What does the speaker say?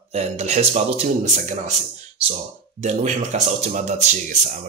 Dalxiis baad u timid mise ganacsi? So then wixii markaas u timaadaad sheegaysaa ama.